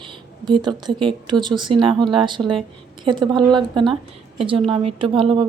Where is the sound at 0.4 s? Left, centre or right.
Centre.